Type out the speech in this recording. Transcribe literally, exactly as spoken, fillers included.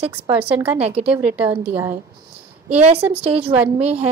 Six percent का negative return दिया है। A S M stage one में है।